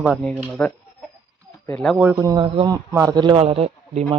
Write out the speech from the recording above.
പറഞ്ഞിരിക്കുന്നത്. അപ്പോൾ എല്ലാ കോഴിക്കുഞ്ഞുങ്ങൾക്കും മാർക്കറ്റിൽ വളരെ ഡിമാൻഡ്.